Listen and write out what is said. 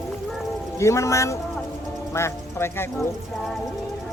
ยืนมั่นๆ มา เข้าไปใกล้กู